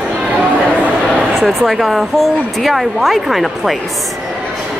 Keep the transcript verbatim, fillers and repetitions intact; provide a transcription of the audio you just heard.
So it's like a whole D I Y kind of place.